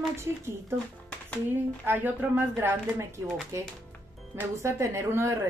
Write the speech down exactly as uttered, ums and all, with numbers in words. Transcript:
Más chiquito. Sí, hay otro más grande, me equivoqué. Me gusta tener uno de